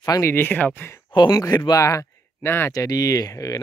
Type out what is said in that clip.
ฟังดีๆ ครับ ผมคิดว่าน่าจะดี